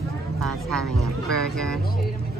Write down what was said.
Pa's having a burger.